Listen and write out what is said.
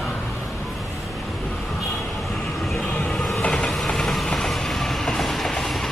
(no speech)